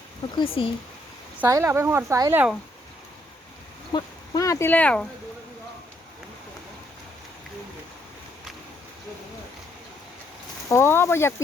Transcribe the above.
มันคือสี ใสแล้วไปหอดใสแล้ว มาติแล้ว อ๋อบ่อยาก